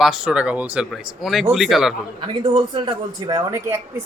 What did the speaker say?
500 টাকা wholesale price. অনেকগুলি colour হবে। আমি কিন্তু হোলসেলটা বলছি ভাই, অনেকে এক পিস।